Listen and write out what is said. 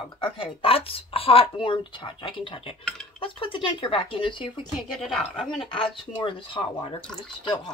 Okay, that's hot, warm to touch. I can touch it. Let's put the denture back in and see if we can't get it out. I'm going to add some more of this hot water because it's still hot.